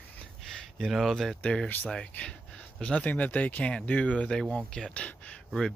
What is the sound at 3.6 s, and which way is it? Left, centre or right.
Speech, left.